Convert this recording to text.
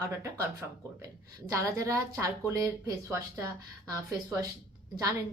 অর্ডারটা কনফার্ম করবেন। যারা যারা চারকোলের ফেস ওয়াশ জানেন।